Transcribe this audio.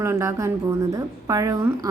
ഉണ്ടാക്കാൻ പോകുന്നത് പഴവും.